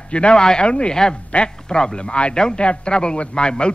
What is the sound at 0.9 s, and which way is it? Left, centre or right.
A man's voice, left.